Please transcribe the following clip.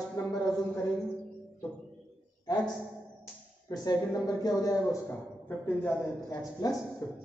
First number assume करेंगे तो x, फिर सेकंड नंबर क्या हो जाएगा उसका, 15 ज़्यादा है तो x plus 15।